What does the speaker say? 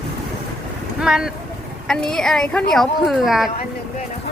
มันอันนี้อะไรข้าวเหนียวเผือก อันหนึงด้วยนะคะ